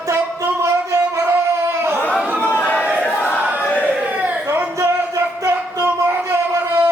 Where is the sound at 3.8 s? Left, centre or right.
Right.